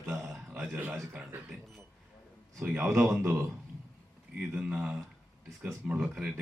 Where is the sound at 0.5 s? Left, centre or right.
Right.